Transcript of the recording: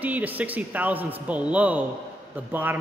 to 60 thousandths below the bottom.